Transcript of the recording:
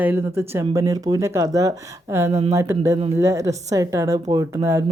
ഇന്നത്തെ ചെമ്പനീർ പൂവിന്റെ കഥ നന്നായിട്ടുണ്ട്. നല്ല രസമായിട്ടാണ് പോയിട്ടുള്ളത്.